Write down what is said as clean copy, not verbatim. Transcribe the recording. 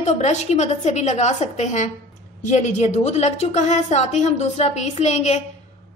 तो ब्रश की मदद से भी लगा सकते हैं। ये लीजिए, दूध लग चुका है। साथ ही हम दूसरा पीस लेंगे।